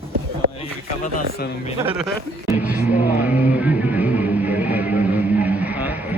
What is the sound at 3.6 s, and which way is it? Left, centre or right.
Music, centre.